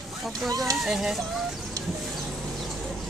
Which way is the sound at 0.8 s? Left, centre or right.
Centre.